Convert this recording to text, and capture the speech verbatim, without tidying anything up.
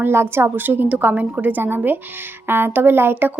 লাগছে অবশ্যই কিন্তু কমেন্ট করে জানাবে। তবে লাইটটা খুব।